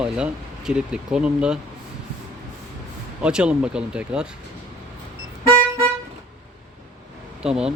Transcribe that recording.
Hala kilitli konumda. Açalım bakalım tekrar. Tamam.